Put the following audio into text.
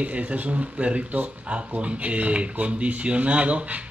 Este es un perrito acondicionado.